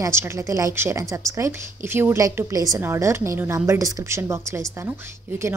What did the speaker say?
నచ్చినట్లయితే like, share and subscribe. If you would like to place an order, నేను number description బాక్స్లో ఇస్తాను. You can.